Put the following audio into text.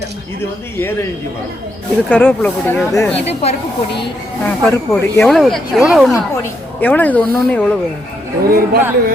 இது வந்து ஏரழிஞ்சி மரம். இது கருவேப்பிலை பொடி. அது இது பருப்பு பொடி. பருப்பு பொடி. எவ்வளோ எவ்வளோ ஒன்று? எவ்வளோ இது ஒன்று ஒன்று எவ்வளோ? ஒரு ஒரு பாட்டில்.